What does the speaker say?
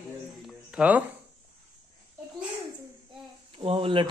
उठाओ। वहाँ।